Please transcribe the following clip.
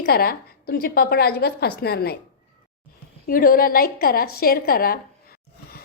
करा, तुमचे पापड अजिबात फसणार नाही. व्हिडिओला लाईक करा, शेअर करा.